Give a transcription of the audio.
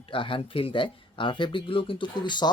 Hand feel দেয়। আর ফেব্রিকগুলো কিন্তু খুবই সফট।